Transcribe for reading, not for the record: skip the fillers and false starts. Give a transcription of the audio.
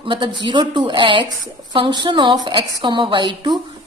मतलब 0 to x function of x comma y to।